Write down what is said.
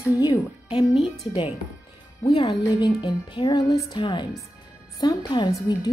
To you and me today. We are living in perilous times. Sometimes we do.